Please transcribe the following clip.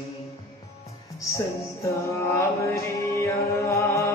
Santa Maria.